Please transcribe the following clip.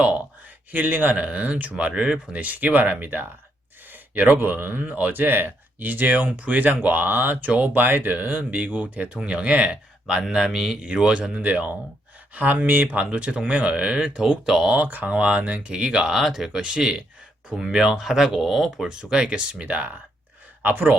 힐링하는 주말을 보내시기 바랍니다. 여러분, 어제 이재용 부회장과 조 바이든 미국 대통령의 만남이 이루어졌는데요. 한미 반도체 동맹을 더욱더 강화하는 계기가 될 것이 분명하다고 볼 수가 있겠습니다. 앞으로